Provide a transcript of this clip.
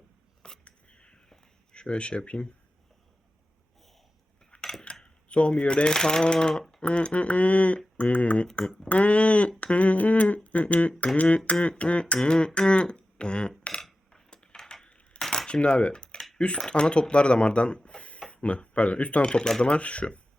Şöyle şey yapayım. Son bir defa. Şimdi abi üst ana toplar damardan mı? Pardon, üst ana toplar damar şu.